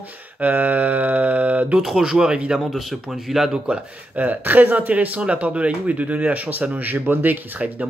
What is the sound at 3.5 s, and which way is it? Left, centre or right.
Speech, right.